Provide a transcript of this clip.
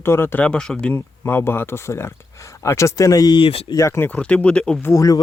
Мотора треба, щоб він мав багато солярки. А частина її, як не крути, буде обвуглювати.